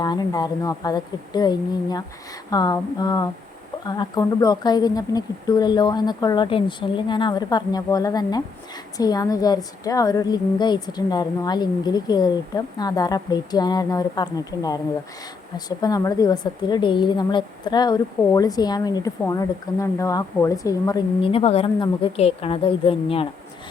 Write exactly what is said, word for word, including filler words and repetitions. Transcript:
ഇടാനുണ്ടായിരുന്നു. അപ്പോൾ അതൊക്കെ ഇട്ട് കഴിഞ്ഞ് കഴിഞ്ഞാൽ അക്കൗണ്ട് ബ്ലോക്കായി കഴിഞ്ഞാൽ പിന്നെ കിട്ടില്ലല്ലോ എന്നൊക്കെ ഉള്ള ടെൻഷനിൽ ഞാൻ അവർ പറഞ്ഞ പോലെ തന്നെ ചെയ്യാമെന്ന് വിചാരിച്ചിട്ട് അവരൊരു ലിങ്ക് അയച്ചിട്ടുണ്ടായിരുന്നു. ആ ലിങ്കിൽ കയറിയിട്ട് ആധാർ അപ്ഡേറ്റ് ചെയ്യാനായിരുന്നു അവർ പറഞ്ഞിട്ടുണ്ടായിരുന്നത്. പക്ഷേ ഇപ്പോൾ നമ്മൾ ദിവസത്തിൽ ഡെയിലി നമ്മൾ എത്ര ഒരു കോൾ ചെയ്യാൻ വേണ്ടിയിട്ട് ഫോൺ എടുക്കുന്നുണ്ടോ, ആ കോൾ ചെയ്യുമ്പോൾ റിങ്ങിന് പകരം നമുക്ക് കേൾക്കണത് ഇത് തന്നെയാണ്.